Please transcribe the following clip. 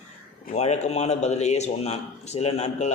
வழக்கமான பதிலையே சொன்னான். சில நாட்கள்.